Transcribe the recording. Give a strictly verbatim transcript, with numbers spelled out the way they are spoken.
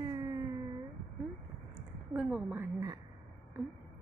Hmm? Gue mau kemana? Hmm?